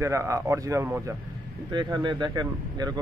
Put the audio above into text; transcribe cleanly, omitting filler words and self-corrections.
Original মজা। কিন্তু এখানে দেখেন এরকম।